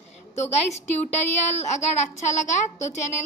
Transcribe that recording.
तो guys tutorial अगर अच्छा लगा तो चैनल।